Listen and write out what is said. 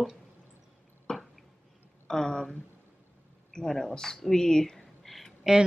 What else? We in